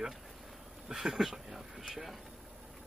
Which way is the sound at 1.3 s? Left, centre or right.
Centre.